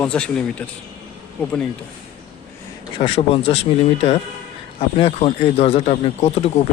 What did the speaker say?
50 millimetre ওপেনিংটা 750 millimetre. আপনি এখন এই দরজাটা আপনি কতটুকু।